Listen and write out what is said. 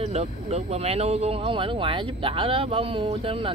Được bà mẹ nuôi con ở ngoài nước ngoài giúp đỡ đó, bảo mua cho nền.